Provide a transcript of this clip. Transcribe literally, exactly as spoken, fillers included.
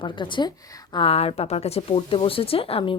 পাপার কাছে, আর পাপার কাছে পড়তে বসেছে। আমি।